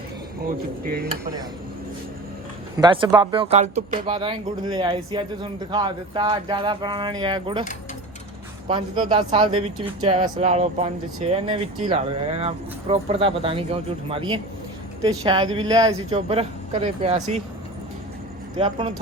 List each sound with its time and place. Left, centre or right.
0.9 s speech: right
2.7 s speech: centre
8.6 s speech: centre
18.5 s speech: centre